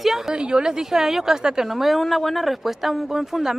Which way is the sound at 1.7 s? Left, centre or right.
Centre.